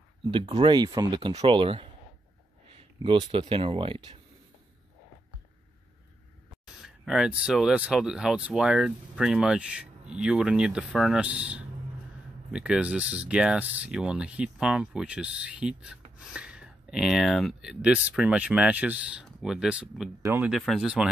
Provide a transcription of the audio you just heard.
The gray from the controller goes to a thinner white. Alright, so that's how it's wired. Pretty much you wouldn't need the furnace because this is gas. You want the heat pump, which is heat. And this pretty much matches with this. With the only difference, this one